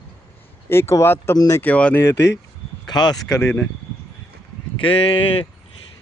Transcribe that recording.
એક વાત તમને કહેવાની હતી ખાસ કરીને કે.